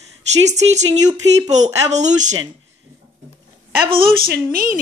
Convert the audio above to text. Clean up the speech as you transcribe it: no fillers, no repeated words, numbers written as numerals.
She's teaching you people evolution. Evolution meaning.